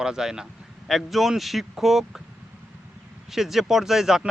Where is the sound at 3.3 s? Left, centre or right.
Centre.